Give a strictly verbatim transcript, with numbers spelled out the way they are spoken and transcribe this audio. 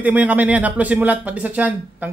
Mo yung kamay na yan, haplosin mo lahat, pati sa tiyan.